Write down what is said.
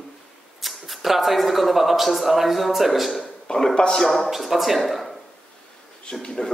Praca jest wykonywana przez analizującego się, Par le patient. Przez pacjenta. Ce qui ne veut